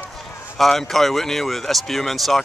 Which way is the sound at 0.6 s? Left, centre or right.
Centre.